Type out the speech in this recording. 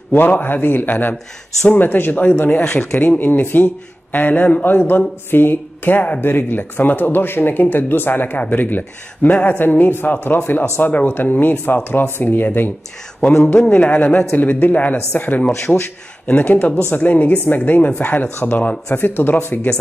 وراء هذه الآلام. ثم تجد أيضا يا أخي الكريم إن في آلام أيضا في كعب رجلك، فما تقدرش إنك أنت تدوس على كعب رجلك، مع تنميل في أطراف الأصابع وتنميل في أطراف اليدين. ومن ضمن العلامات اللي بتدل على السحر المرشوش إنك أنت تبص تلاقي إن جسمك دايما في حالة خضران، ففي اضطراب في الجسد.